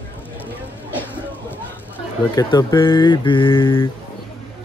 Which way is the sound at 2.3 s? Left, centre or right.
Centre.